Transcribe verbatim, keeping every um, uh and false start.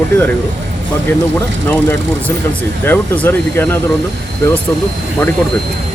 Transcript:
ಕೊಟ್ಟಿದ್ದಾರೆ ಇವರು. ಬಾಕಿಯನ್ನು ಕೂಡ ನಾವು ಒಂದು ಎರಡು ಮೂರು ಸಲ ಕಳಿಸಿ. ದಯವಿಟ್ಟು ಸರ್, ಇದಕ್ಕೆ ಏನಾದರೂ ಒಂದು ವ್ಯವಸ್ಥೆ ಒಂದು ಮಾಡಿಕೊಡ್ಬೇಕು.